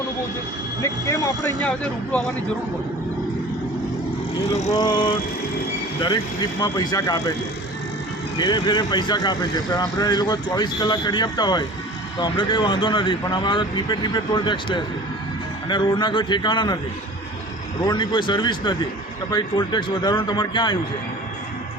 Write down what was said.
અનુભવ છે અને કેમ આપણે અહીંયા આજે રૂબરૂ આવવાની જરૂર પડી? એ લોકો દરેક ટ્રીપમાં પૈસા કાપે છે, ફેરે ફેરે પૈસા કાપે છે. પણ આપણે એ લોકો 24 કલાક કરી આપતા હોય તો અમને કંઈ વાંધો નથી, પણ અમારે ટ્રીપે ટ્રીપે ટોલ ટેક્સ લે છે અને રોડના કોઈ ઠેકાણા નથી, રોડની કોઈ સર્વિસ નથી, તો પછી ટોલ ટેક્સ વધારવાનું તમારે ક્યાં આવ્યું છે?